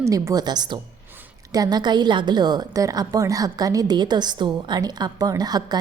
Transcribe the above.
निभवत असतो. त्यांना काही लागलं तर आपण हक्काने देत असतो आणि आपण हक्काने.